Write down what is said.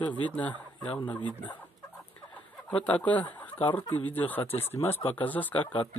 Все видно, явно видно. Вот такое короткое видео хотел снимать, показать, как.